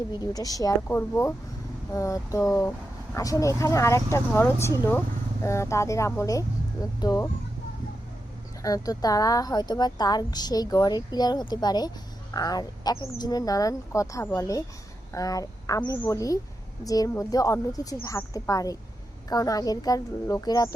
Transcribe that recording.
ভিডিওটা শেয়ার করব। তো আসলে এখানে আর একটা ঘরও ছিল তাদের আমলে। তো তো তারা হয়তোবা তার সেই ঘরের পিলার হতে পারে। আর এক একজনের নানান কথা বলে, আর আমি বলি যে এর মধ্যে অন্য কিছু থাকতে পারে, কারণ আগেরকার লোকেরা তো।